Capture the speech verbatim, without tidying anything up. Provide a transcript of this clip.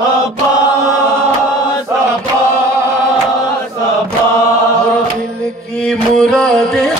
अब्बास अब्बास अब्बास। और दिल की मुरादें।